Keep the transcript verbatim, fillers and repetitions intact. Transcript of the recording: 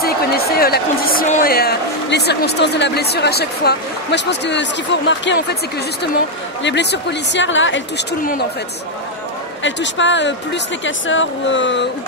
Ils connaissaient la condition et euh, les circonstances de la blessure à chaque fois. Moi, je pense que ce qu'il faut remarquer, en fait, c'est que justement, les blessures policières, là, elles touchent tout le monde, en fait. Elles touchent pas euh, plus les casseurs ou, euh, ou